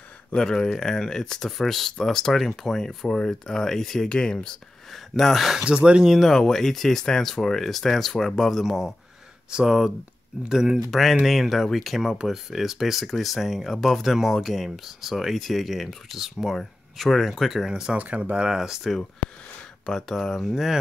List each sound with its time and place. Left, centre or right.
0.3 s speech: centre
4.1 s speech: centre
4.9 s speech: centre
5.6 s speech: centre
6.2 s speech: centre
9.5 s speech: centre
10.9 s speech: centre
17.9 s speech: right
18.6 s speech: centre
19.9 s speech: centre